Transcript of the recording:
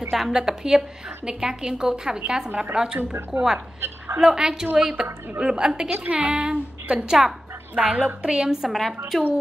ទៅតាមលទ្ធភាពនៃការគៀងគរថវិកាសម្រាប់ផ្ដល់ជូនពួកគាត់។ លោកអាចជួយលម្អិតតិចទេថា កញ្ចប់ដែលលោកត្រៀមសម្រាប់ជូ